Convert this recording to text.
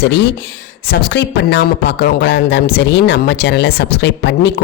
சரி, சப்ஸ்கிரைப் பண்ணாமல் பார்க்குறவங்களா இருந்தாலும் சரி, நம்ம சேனலை சப்ஸ்கிரைப் பண்ணி.